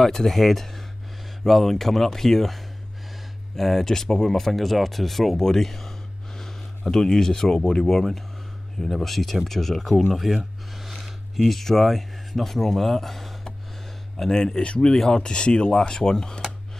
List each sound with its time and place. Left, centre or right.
0.0 s speech: centre
7.8 s speech: centre
10.1 s a sound: centre
11.4 s speech: centre
14.1 s speech: centre
14.6 s speech: left
14.9 s speech: centre